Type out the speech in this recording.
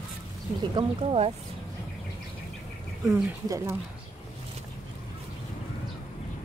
Hindi ka mo gawas. Diyan lang.